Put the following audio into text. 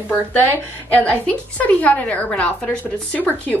Birthday, and I think he said he had it at Urban Outfitters, but it's super cute.